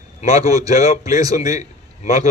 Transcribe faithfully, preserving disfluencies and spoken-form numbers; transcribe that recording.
మాకు జగ ప్లేస్ ఉంది మాకు.